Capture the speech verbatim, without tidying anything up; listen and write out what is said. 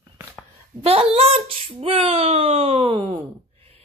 The lunchroom.